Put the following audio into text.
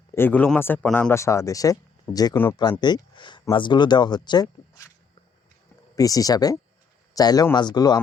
এগুলো মাছের পোনা আমরা সারা দেশে যে কোনো প্রান্তেই মাছগুলো দেওয়া হচ্ছে পিস হিসাবে। চাইলেও মাছগুলো।